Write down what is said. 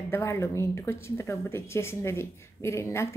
పెద్దవాళ్ళు, మీ ఇంటికి వచ్చి ఇంత డబ్బు తెచ్చేసింది అది. మీరు నాకు.